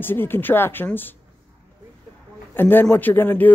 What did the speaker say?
Contractions. And then what you're going to do